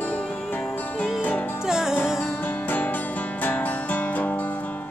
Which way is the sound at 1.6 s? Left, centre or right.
Centre.